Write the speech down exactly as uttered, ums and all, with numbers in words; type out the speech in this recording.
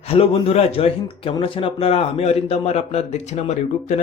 Hello বন্ধুরা, জয় হিন্দ। কেমন আছেন আপনারা? আমি অরিন্দম আর আপনারা দেখছেন আমার ইউটিউব চ্যানেল।